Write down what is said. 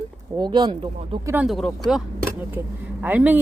옥연, 녹기란도 그렇고요. 이렇게 알맹이.